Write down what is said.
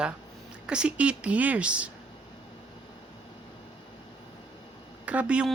Kasi 8 years. Grabe yung